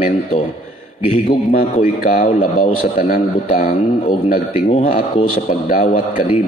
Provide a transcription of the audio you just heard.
Gihigugma ko ikaw labaw sa tanang butang ug nagtinguha ako sa pagdawat kanimo.